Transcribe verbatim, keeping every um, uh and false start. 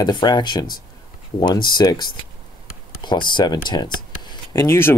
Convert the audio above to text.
The fractions, one sixth plus seven tenths. And usually